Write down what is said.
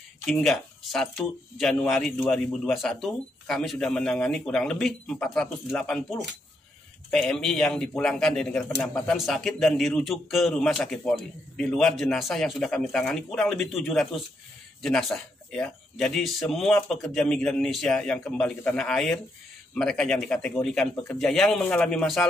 Hingga 1 Januari 2021 kami sudah menangani kurang lebih 480 PMI yang dipulangkan dari negara penempatan sakit dan dirujuk ke Rumah Sakit Polri. Di luar jenazah yang sudah kami tangani kurang lebih 700 jenazah. Ya. Jadi semua pekerja migran Indonesia yang kembali ke tanah air, mereka yang dikategorikan pekerja yang mengalami masalah.